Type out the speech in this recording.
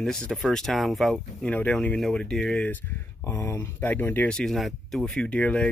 And this is the first time without, you know, they don't even know what a deer is. Back during deer season, I threw a few deer legs.